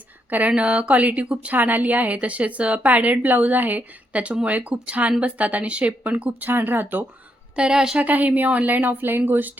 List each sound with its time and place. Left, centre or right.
0.3 s speech: right
6.5 s speech: right
7.5 s a woman's voice: centre
7.9 s speech: right